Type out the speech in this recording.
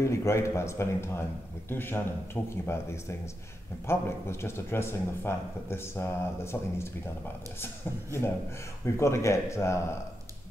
Really great about spending time with Dušan and talking about these things in public was just addressing the fact that that something needs to be done about this. You know, we've got to get